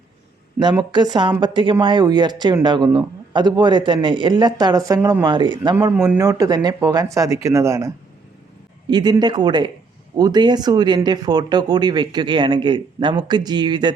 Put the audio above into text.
നമുക്ക് സാമ്പത്തികമായ ഉയർച്ചയുണ്ടാകുന്നു. അതുപോലെ തന്നെ എല്ലാ തടസ്സങ്ങളും മാറി നമ്മൾ മുന്നോട്ട് തന്നെ പോകാൻ സാധിക്കുന്നതാണ്. ഇതിന്റെ കൂടെ ഉദയസൂര്യന്റെ ഫോട്ടോ കൂടി വയ്ക്കുകയാണെങ്കിൽ നമുക്ക് ജീവിതത്തിൽ.